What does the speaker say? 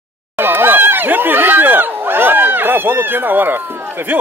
Olha lá, olha lá. Limpinho, limpinho, ó. Ó, travou a Luquinha na hora. Você viu?